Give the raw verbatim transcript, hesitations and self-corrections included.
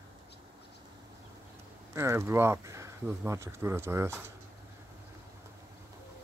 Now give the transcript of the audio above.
Ja je wyłapię, zaznaczę, które to jest.